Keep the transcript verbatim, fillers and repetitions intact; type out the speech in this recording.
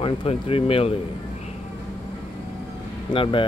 one point three million. Not bad.